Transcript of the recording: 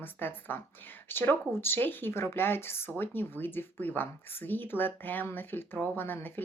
Мистецтва. Щороку у Чехії виробляють сотні видів пива: світле, темне, фільтроване, нефільтроване.